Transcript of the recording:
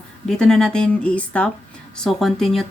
Dito na natin i-stop. So, continue.